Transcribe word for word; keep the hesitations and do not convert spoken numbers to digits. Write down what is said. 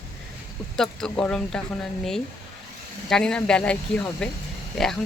উত্তপ্ত গরমটা এখন আর নেই, জানি না বেলায় কি হবে। তো এখন।